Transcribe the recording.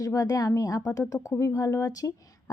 আশীর্বাদে আমি আপাতত খুবই ভালো আছি।